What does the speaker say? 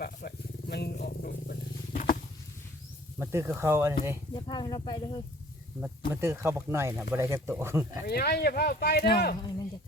ปะไว้มันออกดูดเบิด มาตื้อกับเขาอันนี้ อย่าพาให้เราไปเลย มาตื้อเขาบักหน่อยนะบ่ได้จักโต ไม่ไงอย่าพาไปเด้อ มันจะ